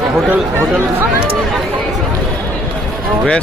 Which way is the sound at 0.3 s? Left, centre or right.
Right.